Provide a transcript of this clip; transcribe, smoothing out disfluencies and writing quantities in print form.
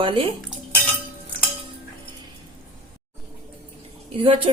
ఇదిగో.